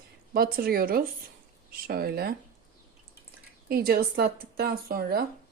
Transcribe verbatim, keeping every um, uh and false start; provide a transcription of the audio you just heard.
Batırıyoruz. Şöyle. İyice ıslattıktan sonra.